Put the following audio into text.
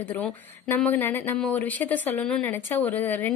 எழுதுறோம். நம்ம ஒரு விஷயத்த சொல்லணும்னு நினைச்சா ஒரு ரெண்டு.